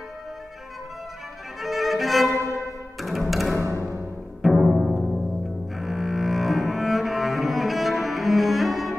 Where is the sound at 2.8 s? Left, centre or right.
Centre.